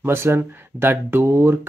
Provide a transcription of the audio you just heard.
मसलन the door.